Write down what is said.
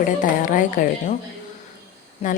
ഇവിടെ തയ്യാറായി കഴിഞ്ഞു. നല്ല